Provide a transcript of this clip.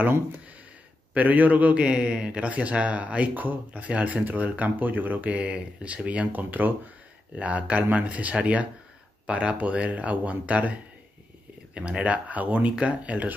Balón. Pero yo creo que gracias a Isco, gracias al centro del campo, yo creo que el Sevilla encontró la calma necesaria para poder aguantar de manera agónica el resultado.